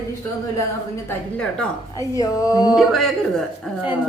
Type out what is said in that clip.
ഇഷ്ടമൊന്നുമില്ല എന്ന് പറഞ്ഞ് തരില്ല കേട്ടോ. അയ്യോ, മിണ്ടി പോയേക്കരുത്. എന്റെ.